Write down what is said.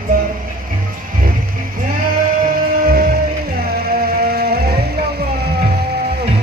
La ilaha illallah.